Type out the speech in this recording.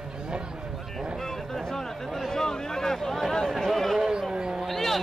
Atento Lechón, viene acá, adelante.